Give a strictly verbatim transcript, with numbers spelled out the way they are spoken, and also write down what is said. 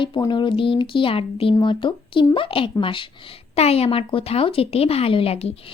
পনেরো দিন কি আট দিন মতো কিংবা এক মাস, তাই আমার কোথাও যেতে ভালো লাগে।